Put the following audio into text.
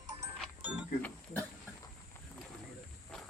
Thank you.